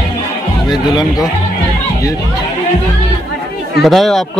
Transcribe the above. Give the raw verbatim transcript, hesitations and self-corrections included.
अभी दुल्हन को गिफ्ट। बधाई हो आपको।